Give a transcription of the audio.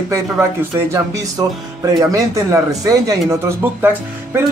Paperback que ustedes ya han visto previamente en la reseña y en otros book tags, pero